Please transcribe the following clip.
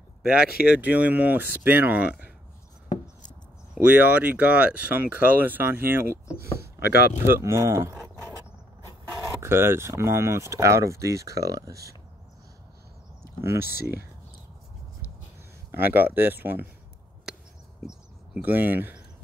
Back here doing more SpinArt. We already got some colors on here. I got put more because I'm almost out of these colors. Let me see. I got this one. Green.